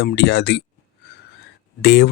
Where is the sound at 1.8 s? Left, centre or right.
Left.